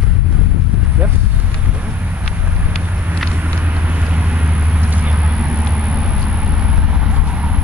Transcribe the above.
Yes.